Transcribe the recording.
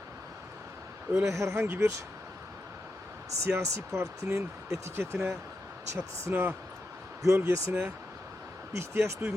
Öyle herhangi bir siyasi partinin etiketine, çatısına, gölgesine ihtiyaç duymuyor.